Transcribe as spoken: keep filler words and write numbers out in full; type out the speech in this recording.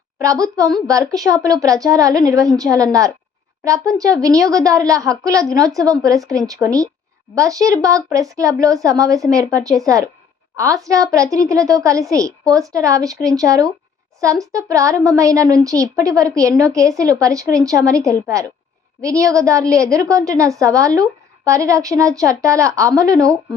ప్రభుత్వం వర్క్ షాపులు, ప్రచారాలు నిర్వహించాలన్నారు. ప్రపంచ వినియోగదారుల హక్కుల దినోత్సవం పురస్కరించుకొని బషీర్బాగ్ ప్రెస్ క్లబ్లో సమావేశం ఏర్పాటు చేశారు. ఆస్రా ప్రతినిధులతో కలిసి పోస్టర్ ఆవిష్కరించారు. సంస్థ ప్రారంభమైన నుంచి ఇప్పటి వరకు ఎన్నో కేసులు పరిష్కరించామని తెలిపారు. వినియోగదారులు ఎదుర్కొంటున్న సవాళ్లు, పరిరక్షణ చట్టాల అమలును.